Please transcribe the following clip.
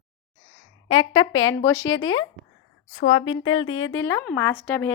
একটা প্যান বসিয়ে দিয়ে সয়াবিন তেল দিয়ে দিলাম। মাছটা।